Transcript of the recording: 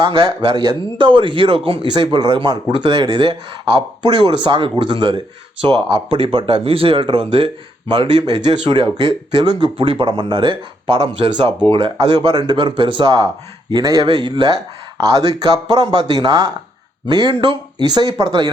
சாங்கை வேறு எந்த ஒரு ஹீரோக்கும் இசைப்புயல் ரகுமான் கொடுத்ததே கிடையாது. அப்படி ஒரு சாங்கை கொடுத்துருந்தாரு. ஸோ அப்படிப்பட்ட மியூசிக் டைரக்டர் வந்து மறுபடியும் எஸ்ஜே சூர்யாவுக்கு தெலுங்கு புலி படம் பண்ணார். படம் பெருசாக போகலை. அதுக்கப்புறம் ரெண்டு பேரும் பெருசாக இணையவே இல்லை. அதுக்கப்புறம் பார்த்தீங்கன்னா மீண்டும் இசை படத்தில்.